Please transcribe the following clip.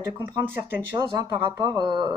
De comprendre certaines choses, hein, par rapport